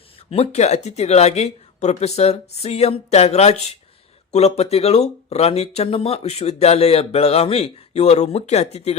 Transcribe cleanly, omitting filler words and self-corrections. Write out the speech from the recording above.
ಮುಖ್ಯ ಅತಿಥಿಗಳಾಗಿ professor CM Thyagaraj, ಕುಲಪತಿಗಳು, Rani Chennamma ವಿಶ್ವವಿದ್ಯಾಲಯ, ಬೆಳಗಾವಿ ಇವರು ಮುಖ್ಯ ಅತಿಥಿಗಳಾಗಿ.